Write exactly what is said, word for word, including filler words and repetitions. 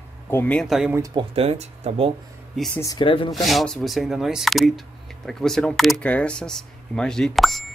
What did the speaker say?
Comenta aí, é muito importante, tá bom? E se inscreve no canal se você ainda não é inscrito, para que você não perca essas e mais dicas.